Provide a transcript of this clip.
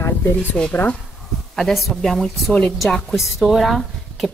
Alberi sopra. Adesso abbiamo il sole già a quest'ora che